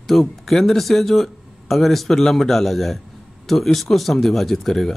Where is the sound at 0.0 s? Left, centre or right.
Centre.